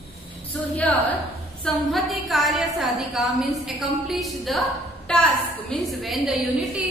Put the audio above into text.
So here Samhati Karya Sadhika means accomplish the task, means when the unity